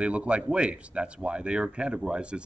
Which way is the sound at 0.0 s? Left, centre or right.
Right.